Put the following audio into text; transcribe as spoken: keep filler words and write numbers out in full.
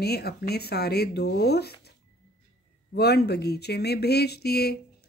ने अपने सारे दोस्त वर्ण बगीचे में भेज दिए।